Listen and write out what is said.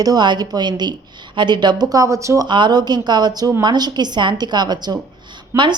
ఏదో ఆగిపోయింది. అది డబ్బు కావచ్చు, ఆరోగ్యం కావచ్చు, మనసుకి శాంతి కావచ్చు. మనసు.